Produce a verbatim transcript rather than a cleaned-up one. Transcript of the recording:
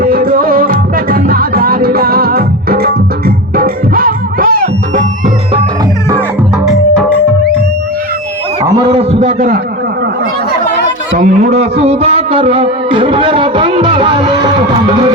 రో పెద్దన్న దారిలా. అమరుడ సుధాకర, తమ్ముడ సుధాకర, ఎర్ర బండాలు.